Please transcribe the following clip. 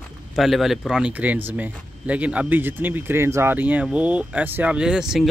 पहले वाले पुरानी क्रेन्स में। लेकिन अभी जितनी भी क्रेन्स आ रही हैं वो ऐसे आप जैसे सिंगल।